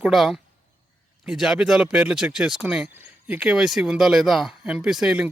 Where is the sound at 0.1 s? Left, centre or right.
Centre.